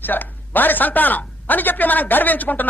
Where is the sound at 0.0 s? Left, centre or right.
Left.